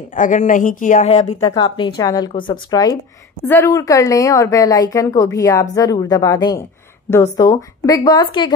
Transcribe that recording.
अगर नहीं किया है अभी तक आपने चैनल को सब्सक्राइब जरूर कर लें और बेल आइकन को भी आप जरूर दबा दें। दोस्तों, बिग बॉस के